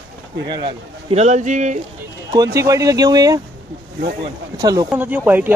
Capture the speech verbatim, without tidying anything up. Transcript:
हीरालाल। हीरालाल जी, कौन सी क्वालिटी का गेहूँ है ये? लोकवन। अच्छा, लोकल क्वालिटी।